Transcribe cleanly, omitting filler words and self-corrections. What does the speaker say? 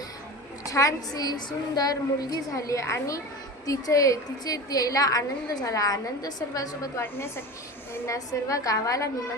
छानशी सुंदर मुलगी झाली आणि तिचे तिला आनंद झाला. आनंद सर्वांसोबत वाटण्यासाठी त्यांना सर्व गावाला निमंत्रण.